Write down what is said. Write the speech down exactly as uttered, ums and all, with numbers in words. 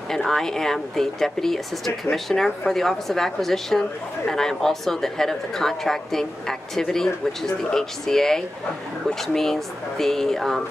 And I am the Deputy Assistant Commissioner for the Office of Acquisition, and I am also the head of the contracting activity, which is the H C A, which means the um,